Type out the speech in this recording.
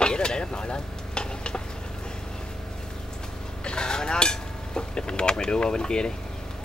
Dĩa đó để nắp nồi lên. Cái phần bột này đưa qua bên kia đi.